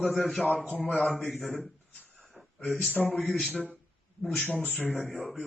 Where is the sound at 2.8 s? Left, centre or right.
Left.